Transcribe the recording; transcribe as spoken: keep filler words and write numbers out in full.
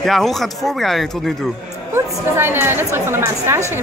Ja, hoe gaat de voorbereiding tot nu toe? Goed, we zijn uh, net terug van de maand stage.